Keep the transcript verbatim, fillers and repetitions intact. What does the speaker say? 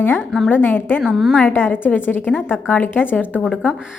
നമ്മൾ നേരത്തെ നന്നായിട്ട് അരച്ച് വെച്ചിരിക്കുന്ന തക്കാളിക്ക ചേർത്ത് കൊടുക്കാം.